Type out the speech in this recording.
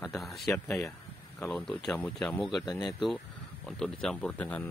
Ada khasiatnya ya. Kalau untuk jamu-jamu katanya itu untuk dicampur dengan